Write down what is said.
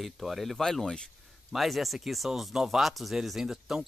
Território, ele vai longe. Mas esses aqui são os novatos, eles ainda estão.